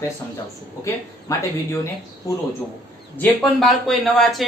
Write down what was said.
સમજાવશું. Okay, માટે વિડીયોને પૂરો જોવો. જે પણ બાળકો એ નવા છે.